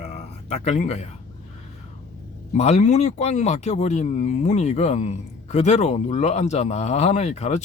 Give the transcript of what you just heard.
딱 걸린 거야. 말문이 꽉 막혀버린 문익은 그대로 눌러앉아 나한의 가르쳐.